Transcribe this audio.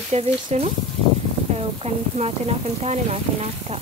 Jabeessinu kan maatii naaf hin taane maatii naaf ta'a.